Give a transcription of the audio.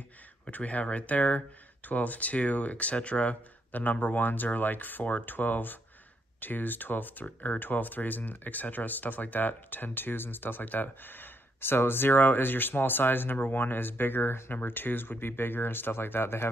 which we have right there, 12 2, etc. The number ones are like 4, 12 2s, 12 3, or 12 3s, and etc. Stuff like that, 10 2s and stuff like that. So 0 is your small size, number 1 is bigger, number 2s would be bigger and stuff like that. They have